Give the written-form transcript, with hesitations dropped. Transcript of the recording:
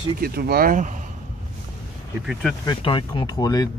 Ici qui est ouvert. Et puis tout peut être contrôlé.